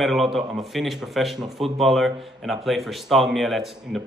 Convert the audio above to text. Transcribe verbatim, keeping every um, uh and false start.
Meriluoto, I'm a Finnish professional footballer and I play for Stal Mielec in the